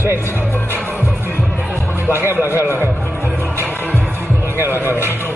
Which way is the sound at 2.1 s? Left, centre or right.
Right.